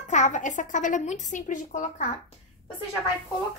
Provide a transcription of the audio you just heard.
Cava, essa cava ela é muito simples de colocar. Você já vai colocar.